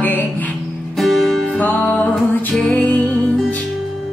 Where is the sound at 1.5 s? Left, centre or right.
Centre.